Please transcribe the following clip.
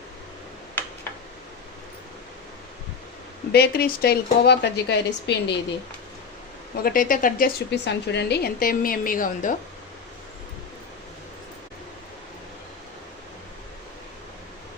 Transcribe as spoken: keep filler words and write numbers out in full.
Bakery style khoa కజ్జికాయ recipe అండి ఇది. ఒకటైతే కట్ చేసి చూపిస్తాను చూడండి ఎంత ఎమ్మి ఎమ్మీగా ఉందో.